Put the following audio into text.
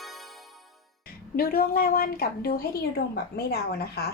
ดูดวงรายวันกับดูให้ดีดูดวงแบบไม่เดานะคะ